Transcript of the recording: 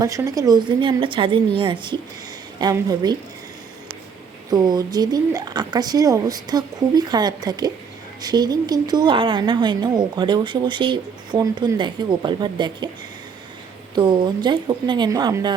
সোনাকে রোজ দিনই আমরা ছাদে নিয়ে আসি এমনভাবেই। তো যেদিন আকাশের অবস্থা খুবই খারাপ থাকে সেই দিন কিন্তু আর আনা হয় না, ও ঘরে বসে বসেই ফোন টোন দেখে, গোপাল ভাঁড় দেখে। তো যাই হোক না কেন আমরা।